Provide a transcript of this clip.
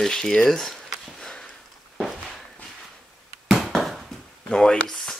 Here she is. Nice.